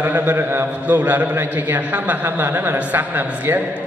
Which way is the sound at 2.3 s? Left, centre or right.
Right.